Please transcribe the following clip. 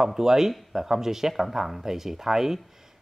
Không chú ý và không suy xét cẩn thận thì sẽ thấy.